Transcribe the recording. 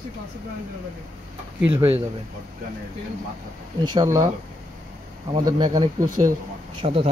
কিল হয়ে যাবে ইনশাল্লাহ। আমাদের মেকানিক টুলসের সাথে।